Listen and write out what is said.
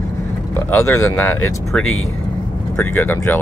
But other than that, it's pretty, pretty good. I'm jealous.